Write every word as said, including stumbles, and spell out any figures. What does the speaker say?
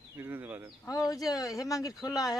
মিরগঞ্জ বাজার। ওই যে হেমাঙ্গির খোলা।